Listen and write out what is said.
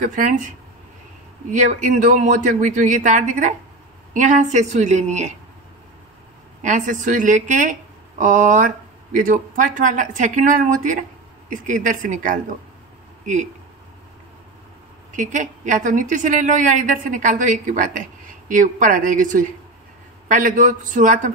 तो फ्रेंड्स ये इन दो मोतियों के बीच में ये तार दिख रहा है, यहाँ से सुई लेनी है। यहाँ से सुई लेके और ये जो फर्स्ट वाला सेकंड वाला मोती है ना, इसके इधर से निकाल दो ये, ठीक है। या तो नीचे से ले लो या इधर से निकाल दो, एक ही बात है। ये ऊपर आ जाएगी सुई। पहले दो शुरुआत में।